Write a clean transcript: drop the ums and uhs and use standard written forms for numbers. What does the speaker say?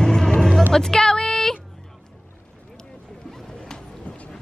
Let's go, E!